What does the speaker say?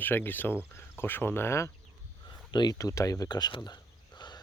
Brzegi są koszone. No i tutaj wykaszane.